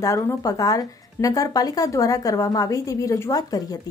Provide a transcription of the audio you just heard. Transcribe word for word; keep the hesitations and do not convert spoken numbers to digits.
કામદારોનો પગાર નગરપાલિકા દ્વારા કરવામાં આવે તેવી રજૂઆત કરી હતી.